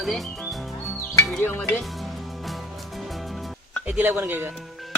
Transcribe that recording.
Video मध्ये हे तिला पण घे ग.